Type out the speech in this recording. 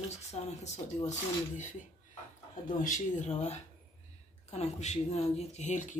Looska saanaan kasoo dhigay, waa soo nadiifay. Hadda waan shiidi rabaa, kanaan ku shiidanaa geedka heelkii.